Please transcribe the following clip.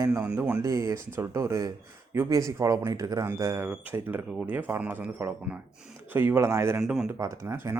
வந்து ஒன்லி ஐஏஎஸ்ன்னு சொல்லிட்டு ஒரு யூபிஎஸ்சி ஃபாலோ பண்ணிகிட்டு இருக்கிற அந்த வெப்சைட்டில் இருக்கக்கூடிய ஃபார்முலாஸ் வந்து ஃபாலோ பண்ணுவேன். ஸோ இவ்வளோ தான். இது ரெண்டும் வந்து பார்த்துட்டு இருந்தேன். ஸோ என்ன.